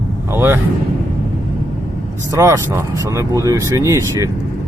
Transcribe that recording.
Але страшно, що не буде всю ніч і.